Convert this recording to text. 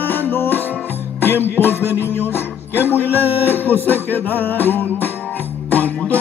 Tiempos de niños que muy lejos se quedaron. Cuando